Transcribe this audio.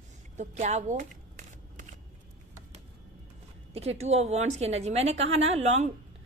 तो क्या वो, देखिए 2 ऑफ वॉन्ड्स की एनर्जी, मैंने कहा ना लॉन्ग।